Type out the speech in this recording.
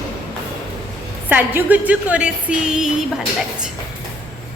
সাজুগুজু করেছি, ভালো লাগছে।